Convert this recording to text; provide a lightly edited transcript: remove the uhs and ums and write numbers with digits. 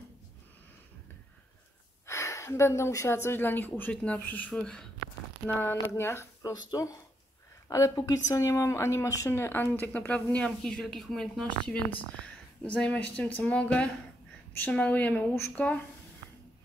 Będę musiała coś dla nich uszyć na dniach po prostu. Ale póki co nie mam ani maszyny, ani tak naprawdę nie mam jakichś wielkich umiejętności, więc zajmę się tym, co mogę. Przemalujemy łóżko.